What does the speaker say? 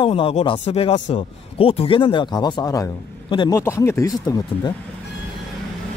타운하고 라스베가스 그 두 개는 내가 가봐서 알아요. 근데 뭐 또 한 개 더 있었던 것 같은데.